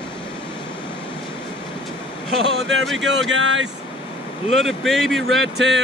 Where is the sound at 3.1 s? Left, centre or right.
Right.